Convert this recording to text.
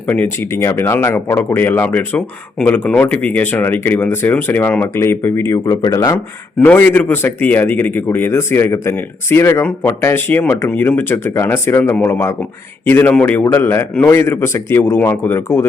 பண்ணி வச்சுக்கிட்டீங்க அப்படின்னா நாங்கள் போடக்கூடிய எல்லா அப்டேட்ஸும் உங்களுக்கு நோட்டிஃபிகேஷன் அடிக்கடி வந்து சேரும். சரி வாங்க மக்களே, இப்போ வீடியோக்குள்ளே போயிடலாம். நோய் எதிர்ப்பு சக்தியை அதிகரிக்கக்கூடியது சீரக தண்ணீர். சீரகம் பொட்டாசியம் மற்றும் இரும்பு சத்துக்கான சிறந்த மூலமாகும். இது நம்முடைய உடல்ல நோய் எதிர்ப்பு சக்தியை உருவாக்குவதற்கு